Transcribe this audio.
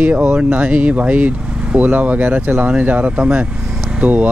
और ना ही भाई ओला वगैरह चलाने जा रहा था मैं। तो।